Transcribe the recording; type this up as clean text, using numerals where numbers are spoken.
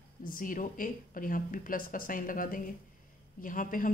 0a और यहाँ भी प्लस का साइन लगा देंगे। यहाँ पे हम।